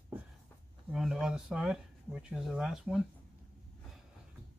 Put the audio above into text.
We're on the other side, which is the last one.